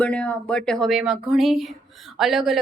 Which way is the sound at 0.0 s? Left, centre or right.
Centre.